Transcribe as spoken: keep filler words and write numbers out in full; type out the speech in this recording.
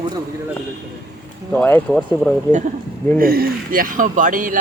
ಏ, ತೋರಿಸಿ ಬ್ರೋ, ಇರ್ಲಿ ಬೀಳಿ. ಯಾವ ಬಾಡಿ ಇಲ್ಲ.